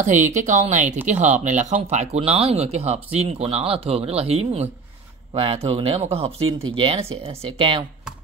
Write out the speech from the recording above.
Thì cái con này thì cái hộp này là không phải của nó mọi người, cái hộp zin của nó là thường rất là hiếm mọi người. Và thường nếu mà có hộp zin thì giá nó sẽ cao.